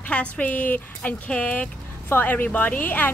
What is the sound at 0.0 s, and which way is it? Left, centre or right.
A woman's voice, centre.